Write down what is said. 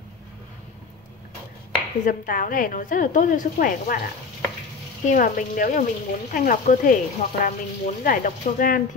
Thì giấm táo này nó rất là tốt cho sức khỏe các bạn ạ. Khi mà mình nếu như mình muốn thanh lọc cơ thể hoặc là mình muốn giải độc cho gan.